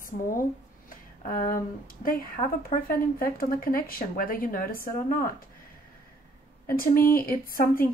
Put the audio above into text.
Small. They have a profound effect on the connection, whether you notice it or not. And to me, it's something